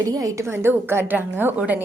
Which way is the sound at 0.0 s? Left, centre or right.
Right.